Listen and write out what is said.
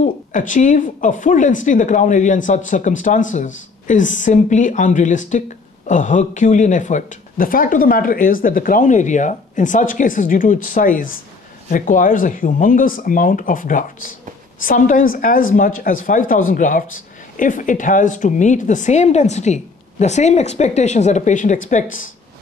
Achieve a full density in the crown area in such circumstances is simply unrealistic, a Herculean effort. The fact of the matter is that the crown area, in such cases due to its size, requires a humongous amount of grafts, sometimes as much as 5,000 grafts if it has to meet the same density, the same expectations that a patient expects.